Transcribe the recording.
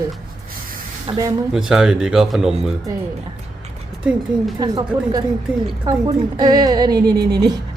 เอาแบมือ เมื่อเช้าอยู่ดีก็พนมมือ เออ ติ้งติ้งติ้ง ขอบคุณ ติ้งติ้ง ขอบคุณ เออเออนี่นี่นี่นี่นี่